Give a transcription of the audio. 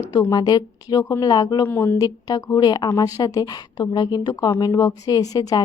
তোমাদের কীরকম লাগলো মন্দিরটা ঘুরে আমার সাথে, তোমরা কিন্তু কমেন্ট বক্সে এসে।